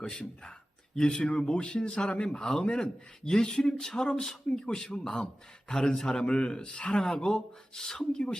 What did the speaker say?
것입니다. 예수님을 모신 사람의 마음에는 예수님처럼 섬기고 싶은 마음, 다른 사람을 사랑하고 섬기고